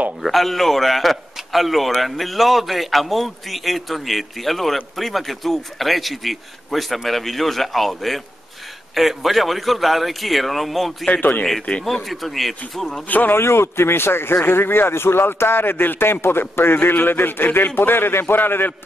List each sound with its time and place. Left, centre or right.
0.2 s a man's voice: centre
11.1 s speech: left
11.8 s a man's voice: centre
13.1 s speech: left
13.4 s speech: left